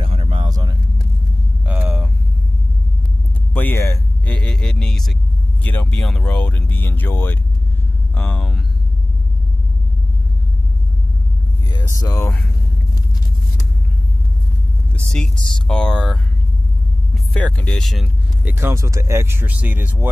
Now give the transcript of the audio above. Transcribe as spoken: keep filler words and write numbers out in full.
a hundred miles on it. Uh, but yeah, it, it, it needs to get on, be on the road and be enjoyed. Um, yeah, so the seats are in fair condition. It comes with an extra seat as well.